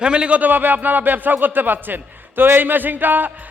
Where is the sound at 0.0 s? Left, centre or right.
Right.